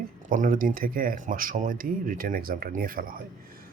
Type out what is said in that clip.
15 দিন থেকে 1 মাস সময় দিয়ে রিটেন এক্সামটা নিয়ে ফেলা হয়।